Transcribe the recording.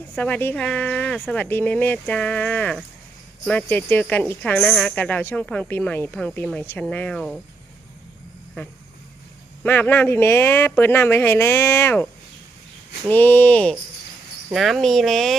สวัสดีค่ะ สวัสดีแม่แม่ๆจ้า มาเจอกันอีกครั้งนะคะ กับเราช่องพังปีใหม่ พังปีใหม่ Channel ค่ะ มาอาบน้ำพี่แม่ เปิดน้ำไว้ให้แล้ว นี่ น้ำมีแล้